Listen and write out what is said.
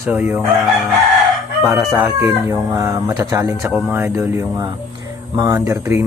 So yung para sa akin yung macha-challenge ako mga idol, yung mga under training.